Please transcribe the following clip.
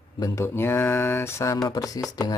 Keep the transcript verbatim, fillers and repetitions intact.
Bentuknya sama persis dengan